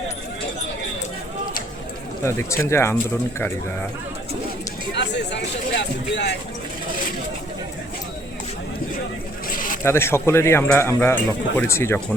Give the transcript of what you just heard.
আপনারা দেখছেন যে আন্দোলনকারীরা তাদের সকলেরই আমরা লক্ষ্য করেছি যখন।